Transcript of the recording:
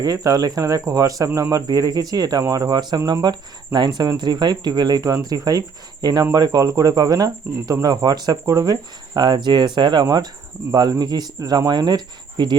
তাহলে এখানে দেখো হোয়াটসঅ্যাপ নাম্বার দিয়ে রেখেছি, এটা আমার WhatsApp number 9735888135। এই নাম্বারে কল করে পাবে না, তোমরা হোয়াটসঅ্যাপ করবে যে স্যার আমার বাল্মীকি রামায়ণের PDF।